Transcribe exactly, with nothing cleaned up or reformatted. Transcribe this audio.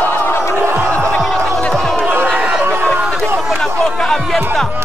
Estilo que necesitas, sabe que yo tengo el estilo mejor y te meto porque sabe que te dejo con la boca abierta.